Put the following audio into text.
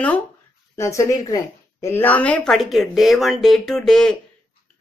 நான் சொல்லியிருக்கிறேன், எல்லாமே படிக்க day 1 day 2 day.